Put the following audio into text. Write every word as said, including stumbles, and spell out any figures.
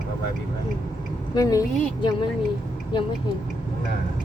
เราไปมีไหม ไม่มี ยังไม่มี ยังไม่เห็น ข้างหน้า